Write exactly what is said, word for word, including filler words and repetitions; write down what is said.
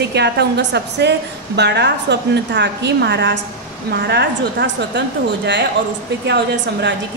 क्या था, उनका सबसे बड़ा स्वप्न था कि महाराष्ट्र महाराष्ट्र जो था स्वतंत्र हो जाए और उस पर क्या हो जाए, साम्राज्य की।